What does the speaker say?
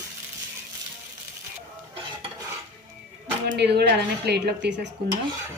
ఇదిగోండి, ఇది కూడా అలానే ప్లేట్లోకి తీసేసుకుందాం.